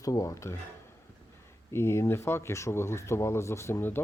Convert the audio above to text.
Глистувати. І не факт, якщо ви глистували зовсім недавно.